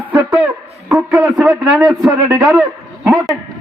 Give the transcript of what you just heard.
కుక్కల శివ జ్ఞానేశ్వర రెడ్డి గారు.